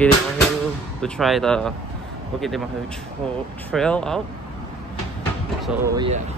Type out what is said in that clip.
Bukit Timah Hill to try the Bukit Timah Hill trail out. So yeah.